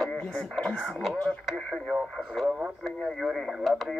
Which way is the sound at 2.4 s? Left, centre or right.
Right.